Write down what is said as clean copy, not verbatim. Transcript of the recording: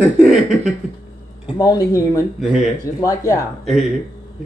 I'm only human, just like y'all.